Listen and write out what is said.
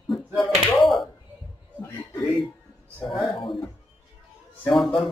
Zé Antônio? Anotei, seu Antônio. Seu Antônio.